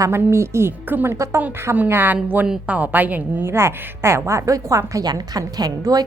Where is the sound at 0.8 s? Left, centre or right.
Right.